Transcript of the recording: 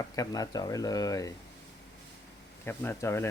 แคปหน้าจอไว้เลย แคปหน้าจอไว้เลย